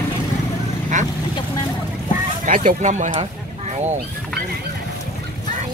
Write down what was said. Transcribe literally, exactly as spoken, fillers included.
Hả? Chục năm. Cả chục năm rồi hả? Ồ.